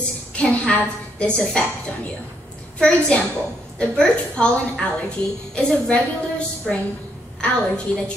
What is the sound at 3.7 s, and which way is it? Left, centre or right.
A woman's voice, centre.